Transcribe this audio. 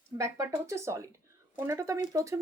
ব্যাকপার্টটা হচ্ছে সলিড। ওনাটা তো আমি প্রথমে।